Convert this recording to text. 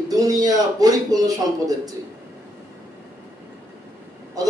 দুনিয়া পরিপূর্ণ সম্পদের চেয়ে।